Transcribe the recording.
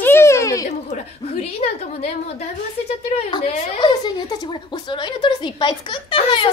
でもほら、フリーなんかもね、もうだいぶ忘れちゃってるわよね。そうですよね。私ほら、お揃いのドレスいっぱい作ったのよ。